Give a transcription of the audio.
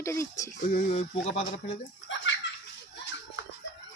দিচ্ছি। ওই ওই ওই পোকা পাতাটা ফেলে দে।